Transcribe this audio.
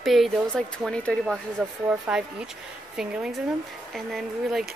Big. There was like 20, 30 boxes of 4 or 5 each fingerlings in them. And then we were like